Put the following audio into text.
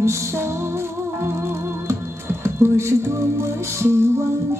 手，我是多么希望。